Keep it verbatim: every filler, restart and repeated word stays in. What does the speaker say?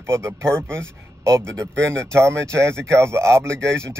For the purpose of the defendant Tommy Chancey Castle obligation to